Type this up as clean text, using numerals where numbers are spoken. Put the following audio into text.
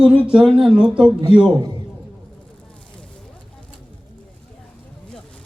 ગુરુ ચરણે નહોતો ગયો.